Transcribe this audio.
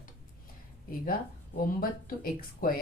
ಈಗ 9 X square.